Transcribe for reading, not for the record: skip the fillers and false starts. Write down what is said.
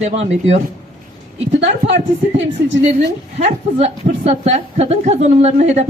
Devam ediyor. İktidar partisi temsilcilerinin her fırsatta kadın kazanımlarını hedef